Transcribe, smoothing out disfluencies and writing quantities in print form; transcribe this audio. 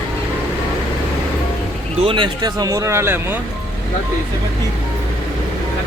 दोन एसट्या समोरून आल्या मग.